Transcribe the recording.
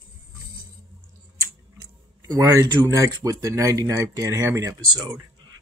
What I do next with the 99th Dan Hamming episode.